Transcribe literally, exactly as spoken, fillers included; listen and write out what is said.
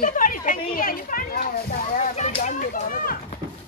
थोड़ी टंकी है।